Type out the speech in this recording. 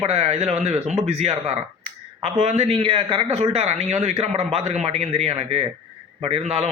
பட இதில் வந்து ரொம்ப பிஸியாக இருந்தாராம். அப்போ வந்து நீங்கள் கரெக்டாக சொல்லிட்டாராம், நீங்கள் வந்து விக்ரம் படம் பார்த்துருக்க மாட்டீங்கன்னு தெரியும் எனக்கு, பட் இருந்தாலும்.